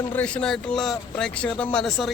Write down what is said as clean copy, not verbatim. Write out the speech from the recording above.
Generation ആയിട്ടുള്ള പ്രേക്ഷകരുടെ മനസ്സറി.